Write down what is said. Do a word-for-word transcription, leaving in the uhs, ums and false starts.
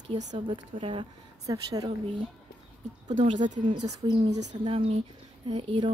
Osoby, która zawsze robi i podąża za tym, za swoimi zasadami i robi.